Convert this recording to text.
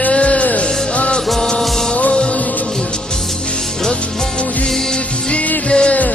Огонь, разбуди в себе.